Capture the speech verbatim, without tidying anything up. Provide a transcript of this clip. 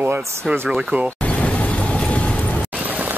Once. It was really cool.